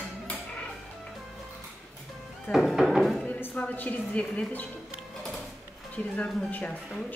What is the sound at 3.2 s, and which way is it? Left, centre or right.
A woman's voice, left.